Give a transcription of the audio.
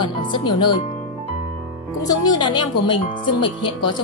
Ở rất nhiều nơi. Cũng giống như đàn em của mình, Dương Mịch hiện có trong.